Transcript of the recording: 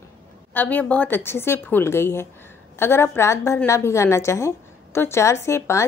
अब यह बहुत अच्छे से फूल गई है। अगर आप रात भर ना भिगाना चाहें तो 4 से 5